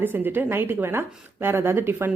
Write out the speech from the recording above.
செஞ்சுட்டு நைட்டுக்கு வேணால் வேறு ஏதாவது டிஃபன்.